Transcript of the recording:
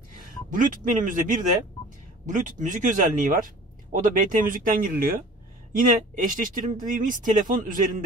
Bluetooth menümüzde bir de Bluetooth müzik özelliği var. O da BT müzikten giriliyor. Yine eşleştirdiğimiz telefon üzerinde.